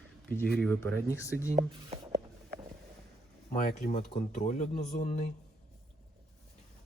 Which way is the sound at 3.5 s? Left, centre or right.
Left.